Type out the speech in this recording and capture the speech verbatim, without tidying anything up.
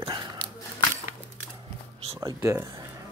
Just like that.